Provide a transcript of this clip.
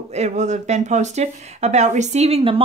It will have been posted about receiving the